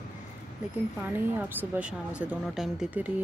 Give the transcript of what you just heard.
लेकिन पानी आप सुबह शाम इसे दोनों टाइम देते रहिए।